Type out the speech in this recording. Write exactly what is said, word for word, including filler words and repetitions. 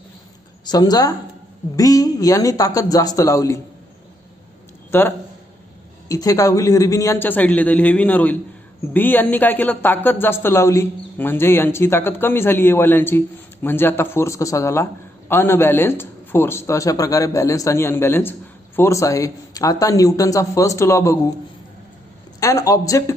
समजा बी यांनी ताकद जास्त लावली तर इथे काय होईल? हे रिबीन यांच्या साईडला जाईल, हे विनर होईल. बी यांनी काय केलं? ताकद जास्त लावली, म्हणजे यांची ताकद कमी झाली ए वाल्यांची. म्हणजे आता फोर्स कसा झाला? Unbalanced force. तर अशा प्रकारे बॅलन्स आणि अनबॅलन्स फोर्स आहे. आता न्यूटनचा फर्स्ट लॉ बघू. An object.